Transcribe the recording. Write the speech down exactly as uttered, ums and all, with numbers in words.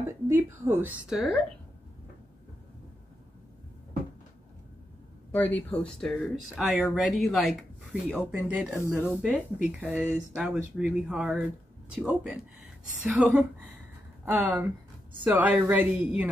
The poster, or the posters. I already like pre-opened it a little bit because that was really hard to open. So, um, so I already, you know,